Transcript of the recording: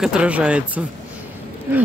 Отражается.